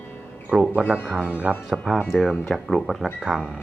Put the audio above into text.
กรุวัดระฆังครับ สภาพเดิมจากกรุวัดระฆัง